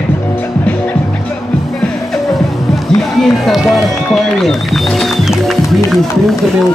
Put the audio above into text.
Дикин Табар Спальня. Бизнес трюками.